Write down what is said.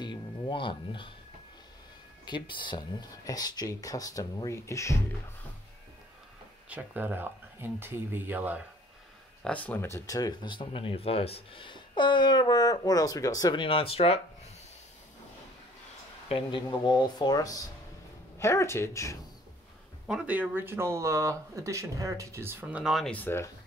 61 Gibson SG Custom reissue. Check that out in TV yellow. That's limited too. There's not many of those. What else we got? 79 Strat. Bending the wall for us. Heritage. One of the original edition Heritages from the 90s there.